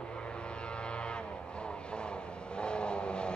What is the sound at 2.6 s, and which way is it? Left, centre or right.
Vehicle, centre.